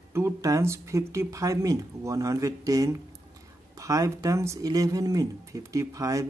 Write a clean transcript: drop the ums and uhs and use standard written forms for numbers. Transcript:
2 times 55 mean 110, 5 times 11 mean 55।